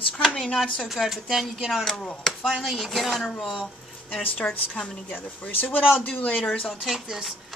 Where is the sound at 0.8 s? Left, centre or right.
Centre.